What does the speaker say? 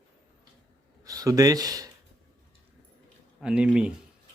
सुदेश आणि मी.